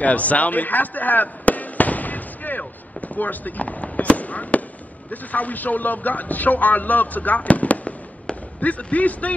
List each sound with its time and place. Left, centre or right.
0.0 s fireworks: left
5.1 s speech: left